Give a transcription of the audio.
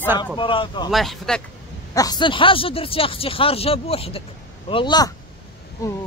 الله يحفظك. أحسن حاجة درتي أختي خارجه بوحدك والله.